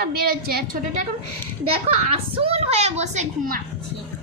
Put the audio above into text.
বেরোচ্ছে, আর ছোটটা এখন দেখো আসন হয়ে বসে ঘুমাচ্ছে।